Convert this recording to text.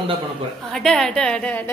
பண்ண போறேன். அட அட அட அட.